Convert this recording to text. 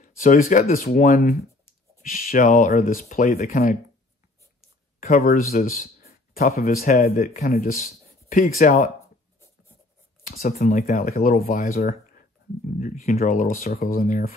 So he's got this one shell or this plate that kind of covers his top of his head that kind of just peeks out, something like that, like a little visor. You can draw little circles in there.